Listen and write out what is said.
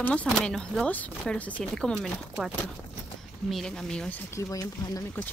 Estamos a -2, pero se siente como -4. Miren, amigos, aquí voy empujando mi coche.